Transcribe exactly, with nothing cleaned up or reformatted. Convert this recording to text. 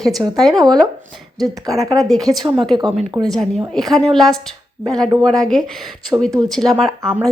দেখেছো, তাই না বলো? যে কারা কারা দেখেছো আমাকে কমেন্ট করে জানিও। এখানেও লাস্ট বেলা ডোবার আগে ছবি তুলছিলাম। আর আমরা।